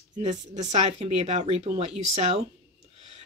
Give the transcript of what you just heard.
And the scythe can be about reaping what you sow.